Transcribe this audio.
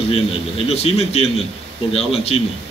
Ríen ellos. Ellos sí me entienden porque hablan chino.